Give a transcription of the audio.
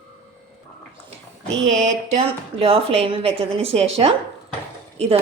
തീ ഏറ്റവും ലോ ഫ്ലെയിമിൽ വെച്ചതിന് ശേഷം.